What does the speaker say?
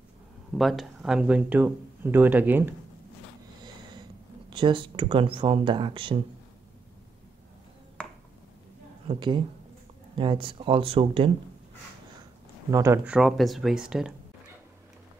But I'm going to do it again just to confirm the action. Okay, yeah, it's all soaked in, not a drop is wasted.